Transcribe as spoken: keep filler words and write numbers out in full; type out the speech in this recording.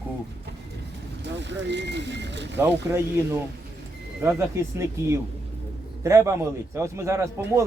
За Україну. За Україну, за захисників. Треба молитися. Ось ми зараз помолимося.